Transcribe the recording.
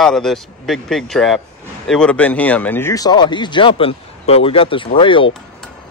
Out of this big pig trap, it would have been him. And as you saw, he's jumping, but we've got this rail.